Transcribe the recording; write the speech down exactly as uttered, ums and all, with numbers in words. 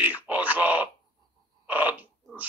ih pozvao.